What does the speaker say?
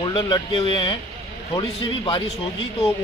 Boulder लटके हुए हैं, थोड़ी सी भी बारिश होगी तो।